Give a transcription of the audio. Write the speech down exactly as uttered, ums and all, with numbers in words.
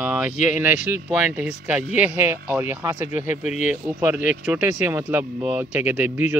ये initial point इसका ये है और यहाँ से जो है फिर ये ऊपर एक छोटे से मतलब क्या कहते हैं बीज।